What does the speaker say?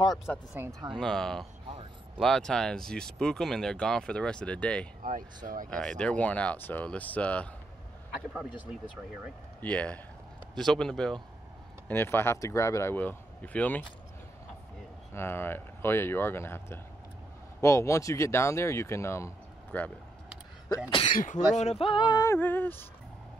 Carps at the same time. No. Hard. A lot of times you spook them and they're gone for the rest of the day. All right, so I guess. All right, they're worn out, so let's. I could probably just leave this right here, right? Yeah. Just open the bail. And if I have to grab it, I will. You feel me? All right. Oh yeah, you are gonna have to. Well, once you get down there, you can grab it. Coronavirus.